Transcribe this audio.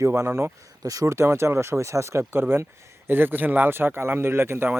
বানানো। তো শুরুতে আমার চ্যানেলটা সবাই সাবস্ক্রাইব করবেন। এই দেখতেছেন লাল শাক, আলহামদুলিল্লাহ কিন্তু আমাদের।